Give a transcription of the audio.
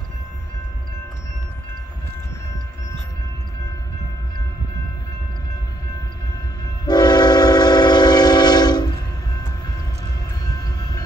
(no speech)